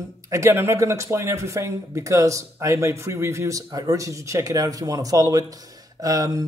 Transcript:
Again, I'm not going to explain everything because I made free reviews. I urge you to check it out if you want to follow it.